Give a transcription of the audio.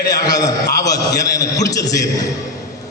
ஆகாதான் ஆகாது. ஏன்னா எனக்கு பிடிச்சது செய்யறது.